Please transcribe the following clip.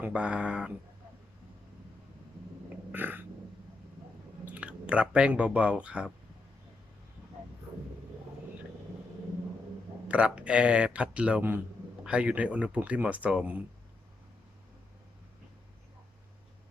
บางๆ ประแป้งเบาๆครับ ปรับแอร์พัดลมให้อยู่ในอุณหภูมิที่เหมาะสม